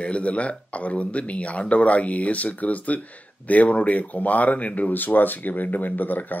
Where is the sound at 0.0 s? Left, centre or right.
Left.